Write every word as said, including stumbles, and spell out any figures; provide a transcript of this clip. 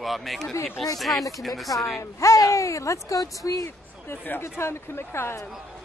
Uh, make the people safe in the crime. City. Hey, let's go tweet. This is a good time to commit crime.